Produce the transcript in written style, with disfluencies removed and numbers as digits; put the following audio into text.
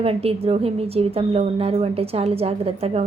వంటి ద్రోహి మీ జీవితంలో ఉన్నారు అంటే చాలా జాగ్రత్తగా.